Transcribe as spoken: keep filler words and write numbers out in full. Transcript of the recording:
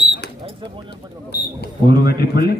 ஒரு வெற்றி புள்ளி.